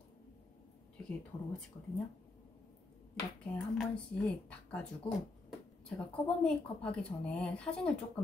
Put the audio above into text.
되게 더러워지거든요. 이렇게 한 번씩 닦아주고, 제가 커버 메이크업 하기 전에 사진을 조금